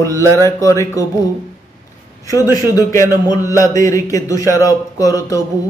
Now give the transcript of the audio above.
মোল্লারা করে কবু? শুধু শুধু কেন মোল্লাদেরকে দোষারোপ করো তবু?